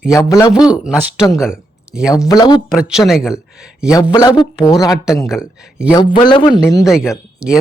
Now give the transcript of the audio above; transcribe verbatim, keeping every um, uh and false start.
எவ்வளவு நஷ்டங்கள், எவ்வளவு பிரச்சனைகள், எவ்வளவு போராட்டங்கள், எவ்வளவு நிந்தைகள்.